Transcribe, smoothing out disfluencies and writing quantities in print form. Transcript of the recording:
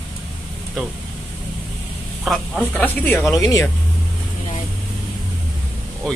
Tuh. Harus keras gitu ya kalau ini ya. Oh.